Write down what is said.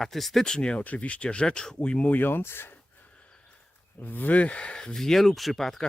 Statystycznie oczywiście rzecz ujmując, w wielu przypadkach.